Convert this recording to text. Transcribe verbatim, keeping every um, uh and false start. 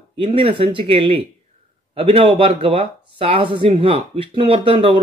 ಇಂದಿನ ಸಂಚಿಕೆಯಲ್ಲಿ ಅಭಿನವ ಭಾರ್ಗವ ಸಾಹಸ ಸಿಂಹ ವಿಷ್ಣುವರ್ಧನ್ ರವರು.